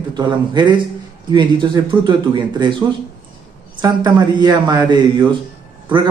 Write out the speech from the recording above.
Entre todas las mujeres, y bendito es el fruto de tu vientre Jesús. Santa María, Madre de Dios, ruega